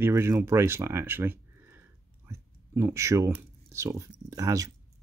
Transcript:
The original bracelet, actually. I'm not sure. It sort of has